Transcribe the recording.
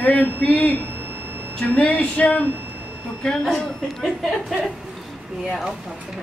A&P Gymnasium to Kendall. Yeah, I'll talk to her.